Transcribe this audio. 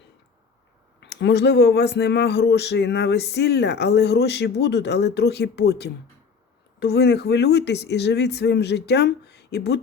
Можливо, у вас нема грошей на весілля, але гроші будуть, але трохи потім. То ви не хвилюйтесь і живіть своїм життям, і будьте.